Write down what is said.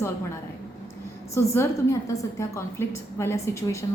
होणार आहे. सो जर तुम्ही आता सध्या कॉन्फ्लिक्टवाल्या सिच्युएशन.